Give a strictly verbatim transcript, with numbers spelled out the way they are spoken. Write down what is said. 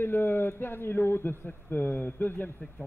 C'est le dernier lot de cette deuxième section.